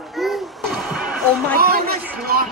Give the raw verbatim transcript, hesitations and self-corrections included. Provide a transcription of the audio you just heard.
Oh my goodness.